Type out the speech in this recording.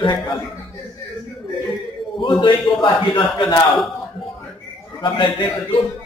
Recanto. Curtam e compartilhem nosso canal. Com a presença do